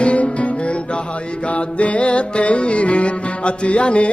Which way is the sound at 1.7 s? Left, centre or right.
Left.